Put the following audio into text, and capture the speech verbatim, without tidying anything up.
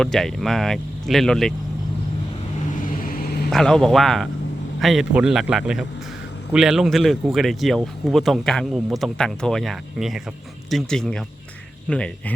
รถใหญ่มาเล่นรถเล็ก ป้าเราบอกว่าให้เหตุผลหลัก ๆ เลยครับ กูแลนลงเทเลอร์กูก็ได้เกี่ยว กูบ่ต้องกางอุ่มบ่ต้องตั้งทอยากนี่ครับ จริง ๆ ครับ เหนื่อย